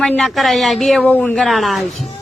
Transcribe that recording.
ના કરાય, અહીંયા બે વહુ ગરાણા આવે છે.